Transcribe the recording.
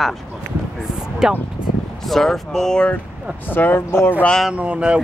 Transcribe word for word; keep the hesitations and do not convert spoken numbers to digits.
Stumped. Surfboard, surfboard riding on that.